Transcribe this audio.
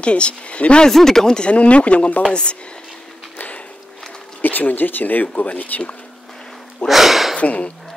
Ngiye nta zindi gahunda cyane, niyo kugira ngo mbabaze. Ikintu ngiye kinteye ubwoba ni kimwe, uriya mupfumu.